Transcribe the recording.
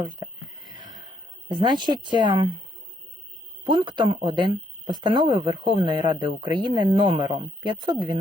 Значить, пунктом 1 Постанови Верховної Ради України номером 512.